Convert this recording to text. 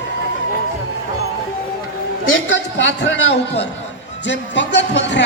એક જ પાથરણા ઉપર જેમ પંગત પથરા.